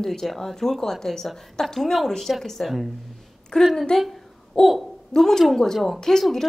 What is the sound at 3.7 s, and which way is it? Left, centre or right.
Speech, centre.